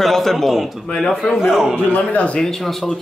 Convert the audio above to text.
Revolta é bom. O melhor foi o meu de Lâmina Zenith na solo.